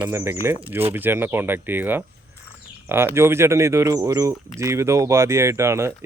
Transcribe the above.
എന്നുണ്ടെങ്കിൽ ജോബി ചേട്ടനെ കോൺടാക്ട് ചെയ്യുക. ജോബി ചേട്ടൻ ഇതൊരു ജീവിതോപാധിയായിട്ടാണ്.